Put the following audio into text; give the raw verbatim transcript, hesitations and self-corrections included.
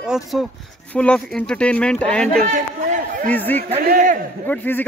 Also full of entertainment and physique, good physical.